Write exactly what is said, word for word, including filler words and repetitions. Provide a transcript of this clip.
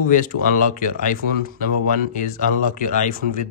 Two ways to unlock your iPhone. Number one is unlock your iPhone with